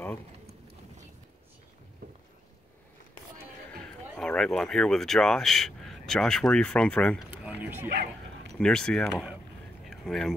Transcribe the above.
All right, well, I'm here with Josh. Josh, where are you from, friend? Near Seattle. Near Seattle. Yeah. Man,